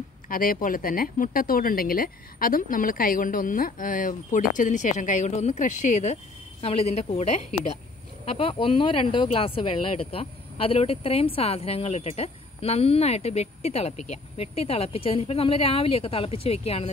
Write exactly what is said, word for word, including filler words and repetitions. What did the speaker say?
അതേപോലെ തന്നെ മുട്ടത്തോടുണ്ടെങ്കിൽ അതും നമ്മൾ കൈകൊണ്ടൊന്ന് പൊടിച്ചതിന് ശേഷം കൈകൊണ്ടൊന്ന് ക്രഷ് ചെയ്ത് നമ്മളിതിൻ്റെ കൂടെ ഇടുക. അപ്പോൾ ഒന്നോ രണ്ടോ ഗ്ലാസ് വെള്ളം എടുക്കുക. അതിലോട്ട് ഇത്രയും സാധനങ്ങൾ ഇട്ടിട്ട് നന്നായിട്ട് വെട്ടി തിളപ്പിക്കുക. വെട്ടി തിളപ്പിച്ചതിന് ഇപ്പം നമ്മൾ രാവിലെയൊക്കെ തിളപ്പിച്ച് വെക്കുകയാണെന്ന്.